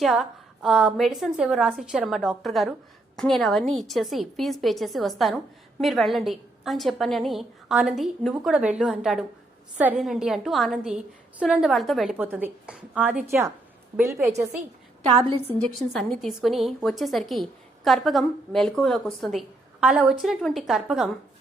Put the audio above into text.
Medicines ఏవో రాసిచ్చారమ్మా doctor గారు, నేను అవన్నీ ఇచ్చేసి ఫీజు పే చేసి వస్తాను, మీరు వెళ్ళండి అని చెప్పనని ఆనంది నువ్వు కూడా వెళ్ళు అంటాడు. సరేనండి అంటూ ఆనంది సునంద వాళ్ళతో వెళ్ళిపోతుంది. ఆదిత్య బిల్ పే చేసి టాబ్లెట్స్, ఇంజెక్షన్స్ అన్నీ తీసుకుని వచ్చేసరికి కర్పగం మెలకువలోకి వస్తుంది. అలా వచ్చినటువంటి కర్పగం.